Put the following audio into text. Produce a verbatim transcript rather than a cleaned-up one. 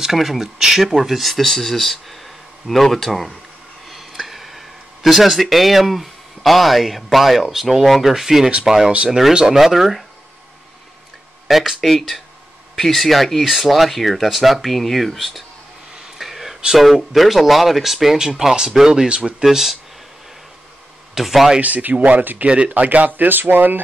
It's coming from the chip or if it's this is this Novatone. This has the A M I BIOS, no longer Phoenix BIOS, and there is another X eight P C I E slot here that's not being used. So there's a lot of expansion possibilities with this device if you wanted to get it. I got this one.